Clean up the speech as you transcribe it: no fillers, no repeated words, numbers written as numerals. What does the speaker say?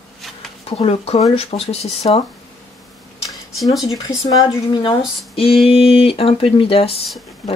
Pour le col, je pense que c'est ça. Sinon, c'est du Prisma, du Luminance et un peu de Midas.